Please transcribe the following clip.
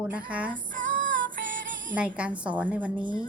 นะคะ ในการสอนในวันนี้